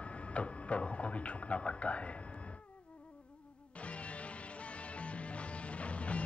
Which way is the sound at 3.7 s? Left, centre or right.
Left.